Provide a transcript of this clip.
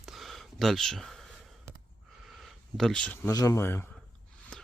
Дальше. Дальше нажимаем.